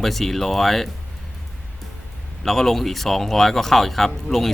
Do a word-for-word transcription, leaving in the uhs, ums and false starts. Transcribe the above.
ไป สี่ร้อย เราก็ลงอีก สองร้อย ก็เข้าอีกครับ ลงอีก